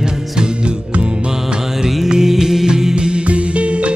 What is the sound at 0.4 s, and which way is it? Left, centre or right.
Music, right.